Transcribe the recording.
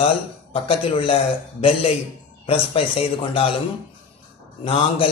பக்கத்தில் உள்ள பெல்லை பிரஸ் செய்து கொண்டாலும் நாங்கள்.